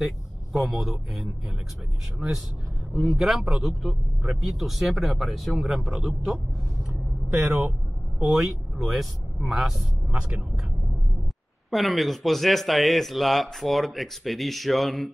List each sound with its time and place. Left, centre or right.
0.0 s speech: centre
2.9 s speech: centre
7.4 s speech: right
8.2 s speech: centre
11.7 s speech: centre